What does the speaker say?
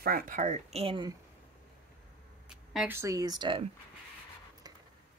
Front part in. I actually used a